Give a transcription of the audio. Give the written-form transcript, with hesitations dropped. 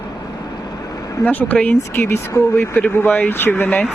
Наш український військовий, перебуваючи в Венеції,